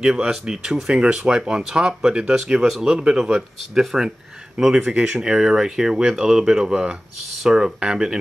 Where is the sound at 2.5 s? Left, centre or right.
Centre.